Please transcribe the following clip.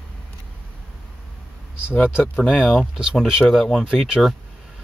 So that's it for now. Just wanted to show that one feature.